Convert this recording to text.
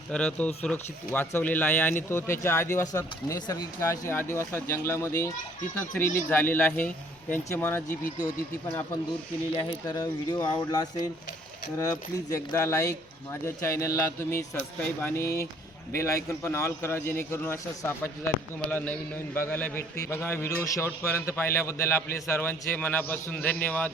तर तो सुरक्षित वाचवलेला आहे आणि तो त्याच्या आदिवासात, नैसर्गिक असे आदिवासात जंगलामध्ये तिथंच रिलीज झालेला आहे. त्यांच्या मनात जी भीती होती ती पण आपण दूर केलेली आहे. तर व्हिडिओ आवडला असेल तर प्लीज एकदा लाईक, माझ्या चॅनलला तुम्ही सबस्क्राईब आणि बेल आयकन पण ऑल करा, जेणेकरून अशा सापाची जाती तुम्हाला नवीन नवीन बघायला भेटते. बघा, व्हिडिओ शेवटपर्यंत पाहिल्याबद्दल आपले सर्वांचे मनापासून धन्यवाद.